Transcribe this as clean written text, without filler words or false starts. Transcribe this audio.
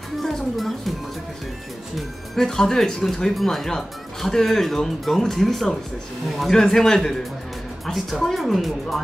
한 달 정도는 할 수 있는 거죠, 계속 이렇게. 그치. 근데 다들 지금 저희뿐만 아니라 다들 너무 너무 재밌어하고 있어요, 지금. 맞아. 이런 생활들을. 맞아. 아직 처음이라 그런 건가?